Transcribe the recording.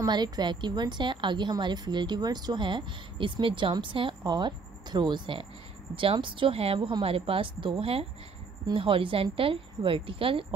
हमारे track events हैं। आगे हमारे फील्ड इवेंट्स जो हैं इसमें जंप्स हैं और थ्रोज़ हैं। जंप्स जो हैं वो हमारे पास दो हैं, हॉरिजॉन्टल, वर्टिकल।